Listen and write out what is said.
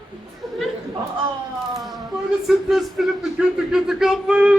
Aa. Böyle stres filmde kötü kötü kapları.